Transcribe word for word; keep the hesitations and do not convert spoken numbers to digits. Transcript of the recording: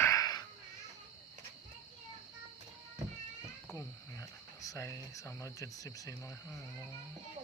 กุ้งนะฮะไซส์สามร้อยเจ็ดสิบสี่ร้อยห้าร้อย